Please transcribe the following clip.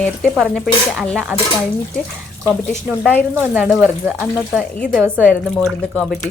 നേരത്തെ പറഞ്ഞപ്പോഴേക്ക് അല്ല, അത് കഴിഞ്ഞിട്ട് കോമ്പറ്റീഷൻ ഉണ്ടായിരുന്നു എന്നാണ് പറഞ്ഞത്. അന്നത്തെ ഈ ദിവസമായിരുന്നു മോനിന്ന് കോമ്പറ്റീഷൻ.